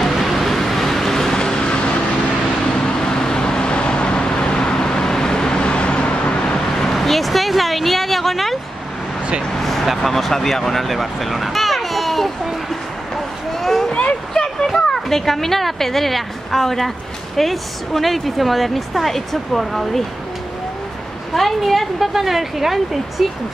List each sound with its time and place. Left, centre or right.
0.0 s vehicle: centre; by 6.6 s left
6.8 s vehicle: centre
10.0 s speech: centre
13.6 s a sound: centre
14.9 s a woman's voice: centre
21.4 s a woman's voice: centre